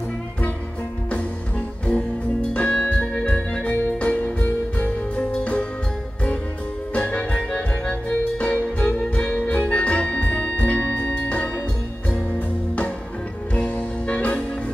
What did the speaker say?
(no speech)